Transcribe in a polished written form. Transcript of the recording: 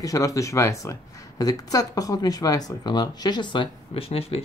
3 זה 17. אז זה קצת פחות מ-17, כלומר 16 ושני שליש.